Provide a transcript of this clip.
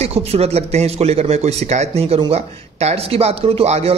खूबसूरत लगते हैं, इसको लेकर मैं कोई शिकायत नहीं करूंगा। टायर्स की बात करूं तो आगे वाला